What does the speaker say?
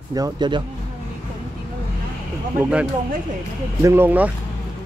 เดี๋ยว ลงได้ ลงเฉยๆไม่ใช่ ดึงลงเนาะ